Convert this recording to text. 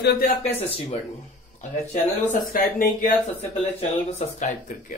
करते हैं आपका SST world में। अगर चैनल को सब्सक्राइब नहीं किया सबसे पहले चैनल को सब्सक्राइब करके।